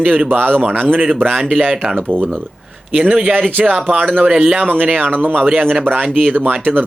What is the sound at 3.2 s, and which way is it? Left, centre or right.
Speech, right.